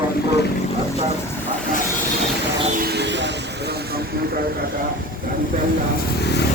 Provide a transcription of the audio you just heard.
অর্থাৎ টাকা এবং কম্পিউটার টাকা, দাঁড়িপাল্লা।